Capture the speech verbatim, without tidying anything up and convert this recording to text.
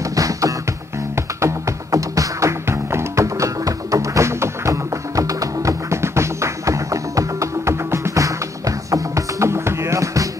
Yeah.